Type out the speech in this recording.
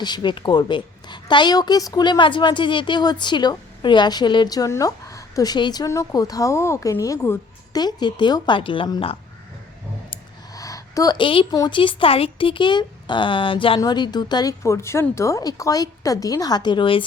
Participate করবে, তাই ওকে স্কুলে মাঝে মাঝে যেতে হচ্ছিল রিহার্সেলের জন্য। তো সেই জন্য কোথাও ওকে নিয়ে ঘুরতে যেতেও পারলাম না। তো এই 25 তারিখ থেকে জানুয়ারির 2 তারিখ পর্যন্ত এই কয়েকটা দিন হাতে রয়েছে।